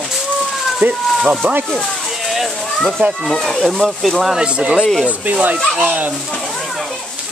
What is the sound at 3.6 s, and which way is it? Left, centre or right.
Speech, centre.